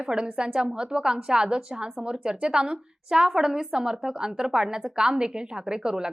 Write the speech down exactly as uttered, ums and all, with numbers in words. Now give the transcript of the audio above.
फडणवीसांच्या महत्वाकांक्षा आजच शहांसमोर चर्चेत आणून शहा फडणवीस समर्थक अंतर पाडण्याचं काम देखील ठाकरे करू लागले.